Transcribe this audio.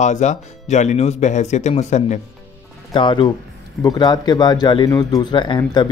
आज़ा जालिनूस बहैसियत मुसन्निफ़। तारुफ़। बुकरात के बाद जालिनूस दूसरा अहम।